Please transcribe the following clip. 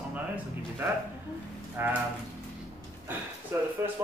On those, I'll give you that. So the first